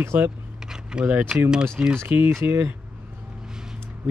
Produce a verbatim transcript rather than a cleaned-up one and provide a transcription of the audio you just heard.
Clip with our two most used keys here.